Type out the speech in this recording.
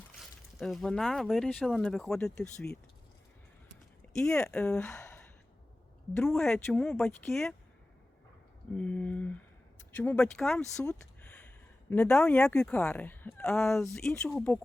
Вона вирішила не виходити в світ. І друге, чому батькам суд не дав ніякої кари? А з іншого боку,